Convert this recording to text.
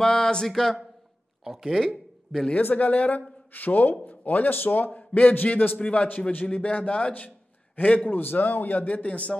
Básica, ok? Beleza, galera? Show? Olha só, medidas privativas de liberdade, reclusão e a detenção.